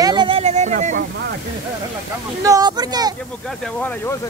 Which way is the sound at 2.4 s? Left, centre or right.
Centre.